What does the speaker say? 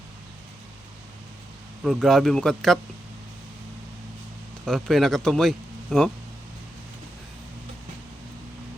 Pero grabe mo katkat. Tapos pa nakatumoy, no?